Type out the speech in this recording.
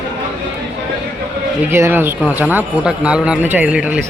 ఈ గేదె చూసుకుని వచ్చానా, పూటకు 4.5 నుంచి 5 లీటర్లు ఇస్తుంది.